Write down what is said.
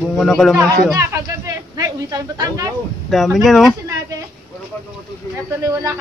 Bunga ng kalamansi oh. Kagabi. Nay, uwi tayo Batangas. Dami niya no. Sinabi. Kaya tuloy wala.